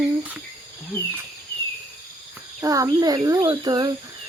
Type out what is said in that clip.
ಅಮ್ಮ ಎಲ್ಲ ಹೋತು.